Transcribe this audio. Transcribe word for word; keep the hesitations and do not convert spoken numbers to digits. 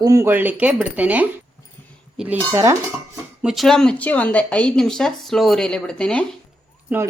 ಉಮ್ಗೊಳ್ಳಿಕ್ಕೆ ಬಿಡ್ತೇನೆ. ಇಲ್ಲಿ ಈ ಥರ ಮುಚ್ಚಳ ಮುಚ್ಚಿ ಒಂದು ಐದು ನಿಮಿಷ ಸ್ಲೋ ಉರಿಯಲ್ಲೇ ಬಿಡ್ತೇನೆ. ನೋಡಿ.